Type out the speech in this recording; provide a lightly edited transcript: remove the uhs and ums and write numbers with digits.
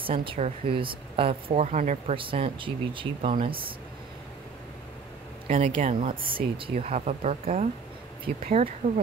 Center, who's a 400% GVG bonus. And again, let's see, do you have a Birka? If you paired her with